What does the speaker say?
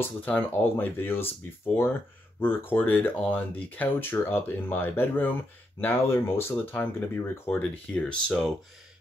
Most of the time, all of my videos before were recorded on the couch or up in my bedroom. Now they're most of the time going to be recorded here. So